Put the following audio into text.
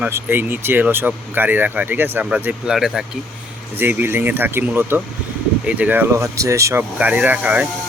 এই নিচে এলো সব গাড়ি রাখা হয়, ঠিক আছে। আমরা যে ফ্ল্যাটে থাকি, যে বিল্ডিংয়ে থাকি মূলত, এই জায়গায় হলো হচ্ছে সব গাড়ি রাখা হয়।